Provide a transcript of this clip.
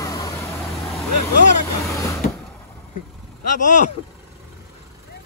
Agora, cara. Tá bom.